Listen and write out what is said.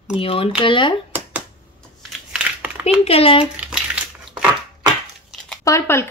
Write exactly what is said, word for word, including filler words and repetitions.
Neon colour, pink colour, purple.